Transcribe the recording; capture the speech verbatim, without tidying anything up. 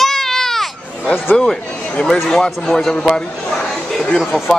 Let's do it. The Amazing Watson Boys, everybody. The beautiful fire.